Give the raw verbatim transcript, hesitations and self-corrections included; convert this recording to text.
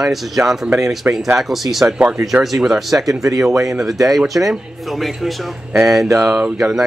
This is John from Benny Bait and Tackle, Seaside Park, New Jersey, with our second video weigh-in of the day. What's your name? Phil Mancuso. And uh, we got a nice